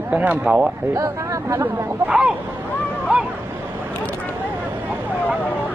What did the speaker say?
ก็ห้ามเผาอ่ะ ก็ห้ามเผา